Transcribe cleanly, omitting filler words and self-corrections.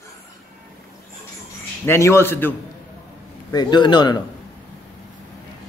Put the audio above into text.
Then you also do. Wait, do, no.